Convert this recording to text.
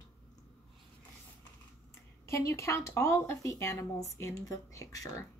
Can you count all of the animals in the picture?